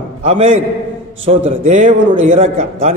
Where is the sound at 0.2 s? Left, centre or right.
Right.